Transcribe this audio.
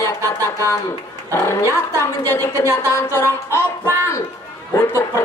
Katakan ternyata menjadi kenyataan seorang Opan untuk.